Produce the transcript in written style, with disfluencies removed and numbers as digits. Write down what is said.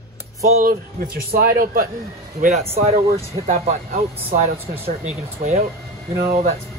Followed with your slide out button. The way that slider works, hit that button out, slide out's gonna start making its way out. You know that's